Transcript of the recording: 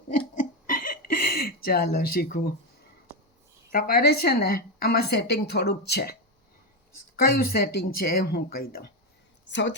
ચાલો શીખવું. તમારે છે ને આમાં સેટિંગ થોડુંક છે. કયું સેટિંગ છે એ હું કહી દઉં. સૌથી.